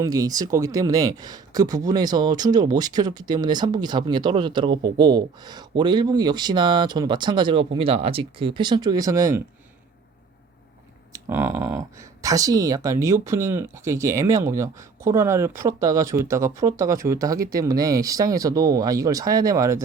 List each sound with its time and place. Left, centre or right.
0.0 s speech: centre
11.1 s speech: centre